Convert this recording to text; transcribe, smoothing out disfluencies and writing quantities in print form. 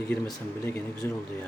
Girmesem bile gene güzel oldu ya.